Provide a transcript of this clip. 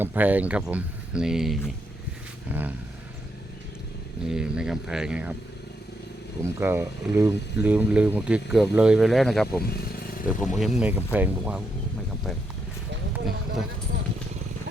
กำแพงครับผมนี่ นี่แม่กำแพงนะครับ ผมก็ลืมเมื่อกี้เกือบเลยไปแล้วนะครับ ผมแต่ผมเห็นแม่กำแพงบอกว่าโอ้แม่กำแพง นี่ต้อง